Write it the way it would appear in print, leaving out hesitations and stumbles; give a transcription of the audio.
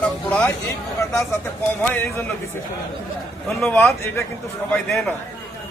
পোড়ায়, এই পোকাটা যাতে কম হয় এই জন্য দিছে। ধন্যবাদ, এটা কিন্তু সবাই দেয় না।